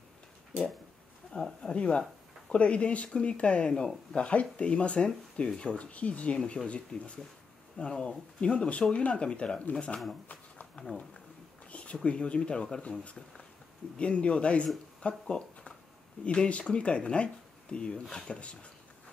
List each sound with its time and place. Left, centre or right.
1.3 s speech: centre
11.7 s speech: left